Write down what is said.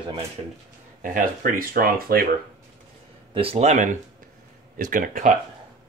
As I mentioned, it has a pretty strong flavor. This lemon is going to cut.